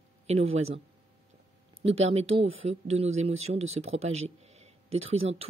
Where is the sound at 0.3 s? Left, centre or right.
Right.